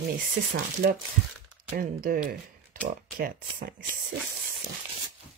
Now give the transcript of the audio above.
Mes 6 enveloppes. 1, 2, 3, 4, 5, 6.